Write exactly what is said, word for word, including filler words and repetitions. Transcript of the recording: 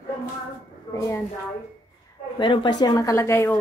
Ayan. Meron pa siyang nakalagay, oh.